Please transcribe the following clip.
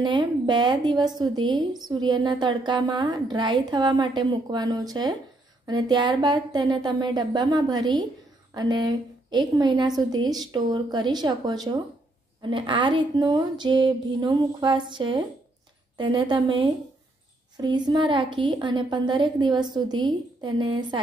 અને 2 દિવસ સુધી સૂર્યના તડકામાં ડ્રાય થવા માટે મૂકવાનો છે અને ત્યારબાદ તેને તમે ડબ્બામાં ભરી અને 1 મહિના સુધી સ્ટોર કરી શકો છો. અને આ રીતનો જે ભીનો મુખવાસ છે તેને તમે ફ્રીઝમાં રાખી અને 15એક દિવસ સુધી તેને.